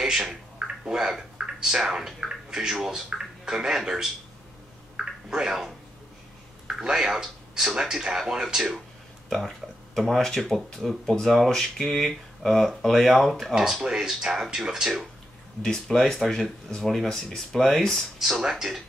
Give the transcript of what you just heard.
Web. Sound. Visuals. Commanders. Braille. Layout. Selected tab 1 of 2. Tak, to má ještě podzáložky, layout a Displays tab 2 of 2. Displays, takže zvolíme si displays. Selected.